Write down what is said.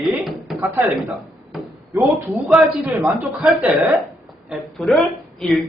같아야 됩니다. 요 두 가지를 만족할 때 f를